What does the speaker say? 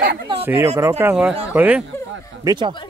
Sí, yo creo que eso es. Pues sí, bicha.